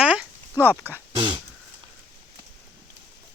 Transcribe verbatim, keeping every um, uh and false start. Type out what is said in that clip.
А? Кнопка.